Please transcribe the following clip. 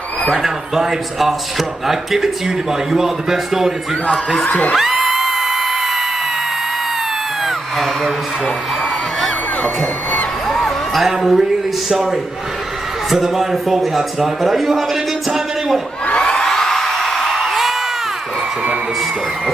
Right now, vibes are strong. I give it to you, Dubai. You are the best audience we've had this tour. Vibes are very strong. Okay. I am really sorry for the minor fault we had tonight, but are you having a good time anyway? Yeah! Good stuff, tremendous stuff.